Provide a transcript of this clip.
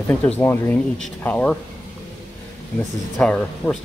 I think there's laundry in each tower, and this is a tower we're